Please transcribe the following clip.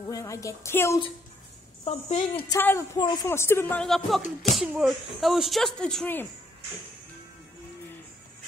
When I get killed from being inside the portal from a stupid Minecraft Pocket Edition world that was just a dream.